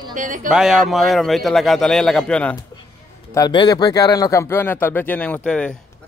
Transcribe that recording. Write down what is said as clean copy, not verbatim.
Vaya, vamos a ver, ahorita la Cataleya es la campeona. Tal vez después que agarren los campeones, tal vez tienen ustedes.